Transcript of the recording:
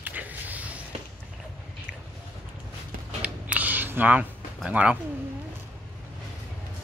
Ngon không? Phải ngon không?